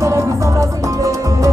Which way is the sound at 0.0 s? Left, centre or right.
Right.